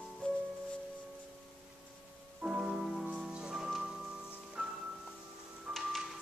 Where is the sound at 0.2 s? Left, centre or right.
Left.